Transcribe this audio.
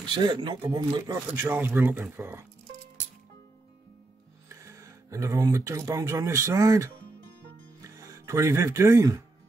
That's it, not the one, not the Charles we're looking for. Another one with £2 on this side. 2015.